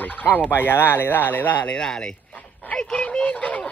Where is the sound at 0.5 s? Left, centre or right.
Left.